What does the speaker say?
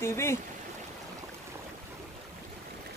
TV.